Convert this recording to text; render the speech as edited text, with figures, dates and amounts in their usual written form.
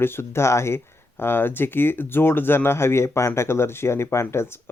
सुद्धा आहे, जे की जोड ज्यांना हवी आहे पांढऱ्या कलरची आणि पांढऱ्याच.